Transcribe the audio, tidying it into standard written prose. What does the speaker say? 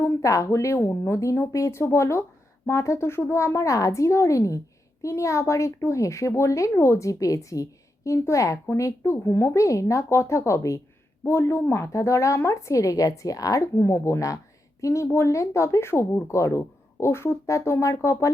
তাহলে অন্য দিনও পেয়েছো বলো, মাথা তো শুধু আমার আজই ধরেনি। তিনি আবার একটু হেসে বললেন, রোজই পেয়েছি, কিন্তু এখন একটু ঘুমোবে না কথা কবে? বললুম, মাথা ধরা আমার ছেড়ে গেছে, আর ঘুমোবো না। তিনি বললেন, তবে সবুর করো, ওষুধটা তোমার কপালে।